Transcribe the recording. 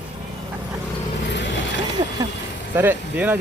సరే దీవెన.